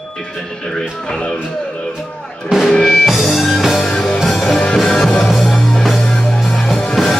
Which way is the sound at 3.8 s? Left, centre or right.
Centre.